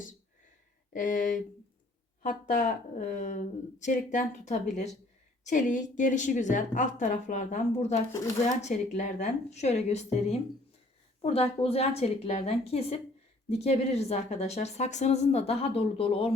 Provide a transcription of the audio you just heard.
Hatta çelikten tutabilir. Çeliği gelişi güzel alt taraflardan, buradaki uzayan çeliklerden şöyle göstereyim. Buradaki uzayan çeliklerden kesip dikebiliriz arkadaşlar. Saksınızın da daha dolu dolu olması.